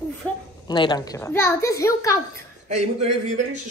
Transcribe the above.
Proeven. Nee, dankjewel. Wel, het is heel koud. Hey, je moet nog even je werkste.